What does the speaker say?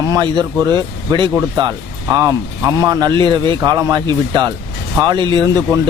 அம்மா இதற்கொரு விடை கொடுத்தாள். ஆம், அம்மா நள்ளிரவே காலமாகி விட்டாள். ஹாலில் இருந்து கொண்டு.